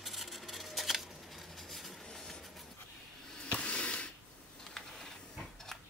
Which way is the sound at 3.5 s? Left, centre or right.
Left.